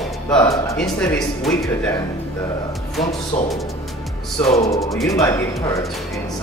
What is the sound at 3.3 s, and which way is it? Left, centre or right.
Speech, left.